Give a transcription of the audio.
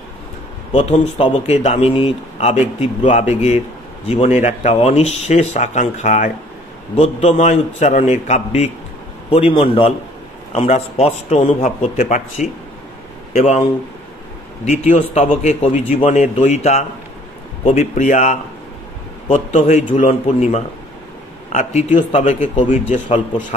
প্রথম স্তবকে দামিনীর আবেগ, তীব্র আবেগের জীবনের একটা অনিঃশেষ আকাঙ্ক্ষায় গদ্যময় উচ্চারণের কাব্যিক পরিমণ্ডল আমরা স্পষ্ট অনুভব করতে পারছি। এবং দ্বিতীয় স্তবকে কবি জীবনের দয়িতা, কবিপ্রিয়া প্রত্যহই ঝুলন পূর্ণিমা, আর তৃতীয় স্তবকে কবির যে স্বল্প।